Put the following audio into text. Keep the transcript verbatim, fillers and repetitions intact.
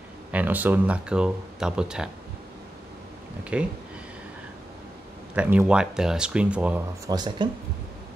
And also knuckle double tap. Okay, let me wipe the screen for, for a second.